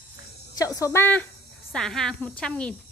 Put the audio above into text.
Chậu số 3 xả hàng 100.000.